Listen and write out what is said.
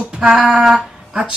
Paa.